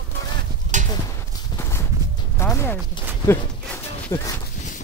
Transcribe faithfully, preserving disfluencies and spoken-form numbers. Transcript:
खा लिया।